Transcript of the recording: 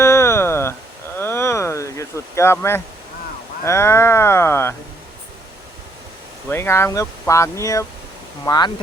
อ เอออยู่สุดยอดไหม เออ สวยงามครับปากนี้ครับหมาน